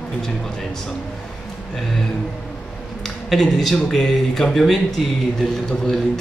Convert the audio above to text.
Provincia di Potenza. E niente, dicevo che i cambiamenti dopo.